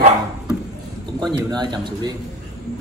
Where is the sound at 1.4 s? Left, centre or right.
Centre.